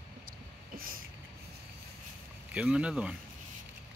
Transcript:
Give him another one.